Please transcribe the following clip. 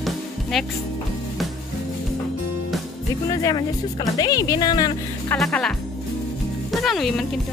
Next जिखुनु जाया मोनसे चुज खालामदो। ओइ बे ना खाला खाला मोजां नुयोमोन खिन्थु।